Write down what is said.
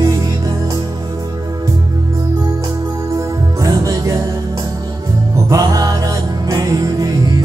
Ne megy el a bárány vérében.